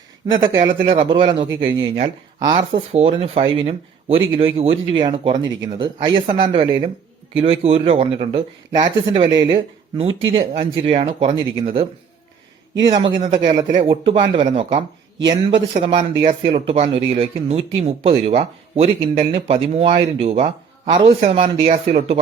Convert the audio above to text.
ഇന്നത്തെ കേരളത്തിലെ റബ്ബർ വില നോക്കിക്കഴിഞ്ഞു കഴിഞ്ഞാൽ RSS 4-നും 5-നും ഒരു കിലോയ്ക്ക് 1 രൂപയാണ് കുറഞ്ഞിരിക്കുന്നത്. ISNRന്റെ വിലയിലും കിലോയ്ക്ക് 1 രൂപ കുറഞ്ഞിട്ടുണ്ട്. ലാറ്റക്സിന്റെ വിലയിൽ 105 രൂപയാണ് കുറഞ്ഞിരിക്കുന്നത്. ഇനി നമുക്ക് ഇന്നത്തെ കേരളത്തിലെ ഒട്ടുപാലിന്റെ വില നോക്കാം. 80% DRCL ഒട്ടുപാലിന് ഒരു കിലോയ്ക്ക് 130 രൂപ, ഒരു കിൻഡലിന് 13,000 രൂപ. 60% DRCL ഒട്ടുപാൽ.